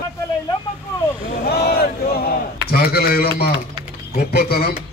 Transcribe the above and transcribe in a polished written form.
చాకలి ఐలమ్మ గొప్పతనం.